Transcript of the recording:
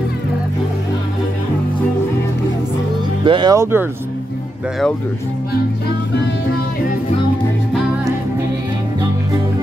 The elders. The elders.